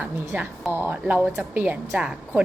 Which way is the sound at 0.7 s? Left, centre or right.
Right.